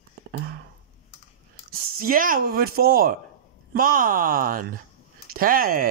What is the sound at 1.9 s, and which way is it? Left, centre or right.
Speech, right.